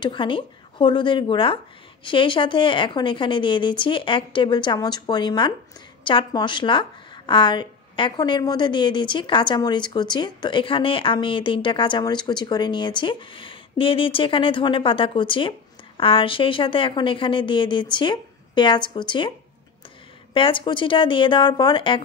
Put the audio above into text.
একটুখানি হলুদের গুঁড়া, সেই সাথে এখন এখানে দিয়ে দিচ্ছি 1 টেবিল চামচ পরিমাণ চাট মশলা। আর এখন এর মধ্যে দিয়ে দিচ্ছি কাঁচামরিচ কুচি। তো এখানে আমি 3টা কাঁচামরিচ কুচি করে নিয়েছি। দিয়ে দিচ্ছি এখানে ধনে পাতা কুচি, আর সেই সাথে এখন এখানে দিয়ে দিচ্ছি পেঁয়াজ কুচি। পেঁয়াজ কুচিটা দিয়ে দেওয়ার পর এখন